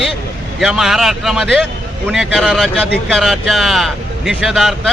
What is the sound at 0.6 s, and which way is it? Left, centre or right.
Speech, centre.